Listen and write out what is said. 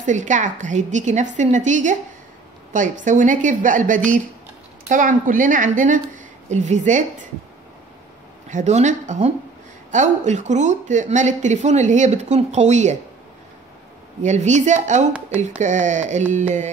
الكعك هيديكي نفس النتيجة. طيب سويناه كيف بقى البديل؟ طبعا كلنا عندنا الفيزات هدونا اهم، أو الكروت مال التليفون اللي هي بتكون قوية، يا الفيزا أو.